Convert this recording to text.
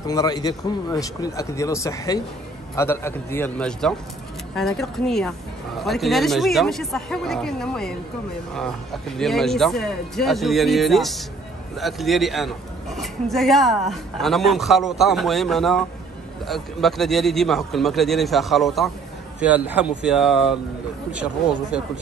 من الرأي ديالكم شكون الأكل ديالو صحي؟ هذا الأكل ديال ماجدة. أنا كالقنيه، ولكن أنا شوية ماشي صحي، ولكن المهم quand même. اكل ديال ماجدة، اكل ديال يانيس، الأكل ديالي أنا. انت يا أنا المهم خلوطه. المهم أنا الماكلة ديالي ديما هكا، الماكلة ديالي فيها خلوطه، فيها اللحم وفيها كلشي، الروز وفيها كلشي.